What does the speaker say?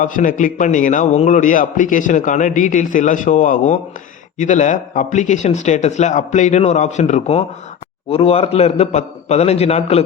ஆப்ஷனை கிளிக் பண்ணிங்கன்னா உங்களுடைய அப்ளிகேஷனுக்கான டீட்டெயில்ஸ் எல்லாம் ஷோ ஆகும். இதில் அப்ளிகேஷன் ஸ்டேட்டஸில் அப்ளைடுன்னு ஒரு ஆப்ஷன் இருக்கும். ஒரு வாரத்தில் இருந்து 15 நாட்களுக்கு.